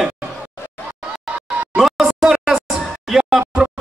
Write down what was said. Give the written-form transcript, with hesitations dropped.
Ну а зараз я